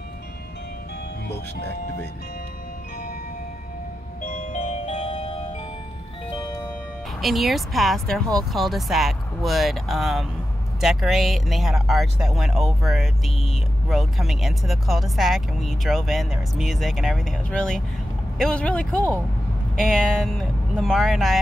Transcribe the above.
Motion activated. In years past, their whole cul-de-sac would decorate, and they had an arch that went over the road coming into the cul-de-sac, and when you drove in, there was music and everything. It was really cool. And Lamar and I